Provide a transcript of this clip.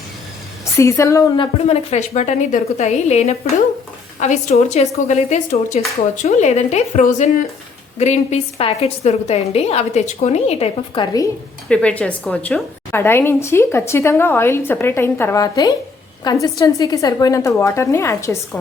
సీజన్లో ఉన్నప్పుడు మనకు ఫ్రెష్ బఠానీ దొరుకుతాయి, లేనప్పుడు అవి స్టోర్ చేసుకోగలిగితే స్టోర్ చేసుకోవచ్చు, లేదంటే frozen green peas packets దొరుకుతాయండి, అవి తెచ్చుకొని ఈ type of curry prepare చేసుకోవచ్చు. కడాయి నుంచి ఖచ్చితంగా ఆయిల్ సెపరేట్ అయిన తర్వాతే కన్సిస్టెన్సీకి సరిపోయినంత వాటర్ని యాడ్ చేసుకోండి.